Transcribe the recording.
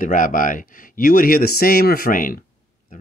the rabbi, you would hear the same refrain.